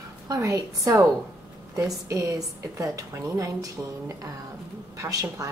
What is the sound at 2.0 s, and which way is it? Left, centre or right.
A woman's voice, right.